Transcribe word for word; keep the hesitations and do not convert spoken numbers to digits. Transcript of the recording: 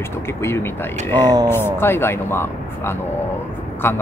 人結構いるみたいで、海外のまあ、あの、考